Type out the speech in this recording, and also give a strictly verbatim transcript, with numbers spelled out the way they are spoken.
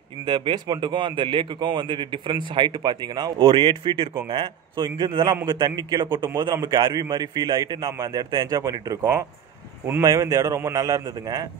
இந்த பேஸ்மெண்ட்டுக்கும் அந்த லேக்குக்கும் வந்து டிஃப்ரென்ஸ் ஹைட்டு பார்த்தீங்கன்னா ஒரு எயிட் ஃபீட் இருக்குங்க. ஸோ இங்கேருந்து தான் நமக்கு தண்ணி கீழே கொட்டும் போது நமக்கு அருவி மாதிரி ஃபீல் ஆகிட்டு நம்ம அந்த இடத்த என்ஜாய் பண்ணிகிட்டு இருக்கோம். உண்மையாகவே இந்த இடம் ரொம்ப நல்லா இருந்ததுங்க.